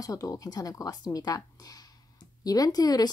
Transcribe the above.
하셔도 괜찮을 것 같습니다. 이벤트를